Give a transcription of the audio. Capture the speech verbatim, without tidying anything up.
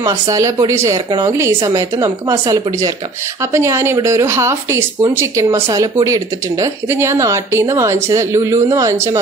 മസാലപ്പൊടി ചേർക്കണമെങ്കിൽ ഈ സമയത്ത് നമുക്ക് മസാലപ്പൊടി ചേർക്കാം. അപ്പം ഞാനിവിടെ ഒരു half teaspoon chicken മസാലപ്പൊടി എടുത്തിട്ടുണ്ട്. ഇത് ഞാൻ നാട്ടിൽ നിന്ന് വാങ്ങിച്ചത്, ലുലുന്ന് വാങ്ങിച്ച.